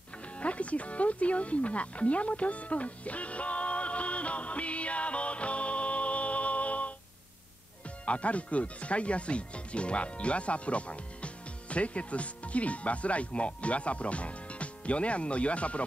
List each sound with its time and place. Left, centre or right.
0.4 s music: left
8.0 s speech: left